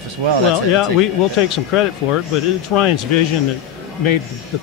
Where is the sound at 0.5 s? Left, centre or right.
Left.